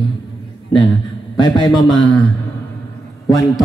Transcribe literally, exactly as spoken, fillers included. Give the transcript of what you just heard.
นะไปไปมามา วัน